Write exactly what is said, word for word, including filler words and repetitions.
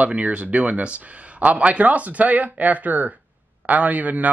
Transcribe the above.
eleven years of doing this. Um, I can also tell you, after I don't even know.